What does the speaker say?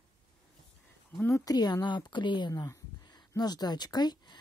Внутри она обклеена наждачкой.